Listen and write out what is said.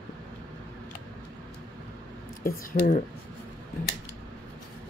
It's for.